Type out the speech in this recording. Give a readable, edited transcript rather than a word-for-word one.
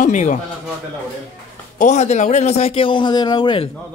Amigo. Hojas de laurel. Hojas de laurel, ¿no sabes qué es hoja de laurel? No.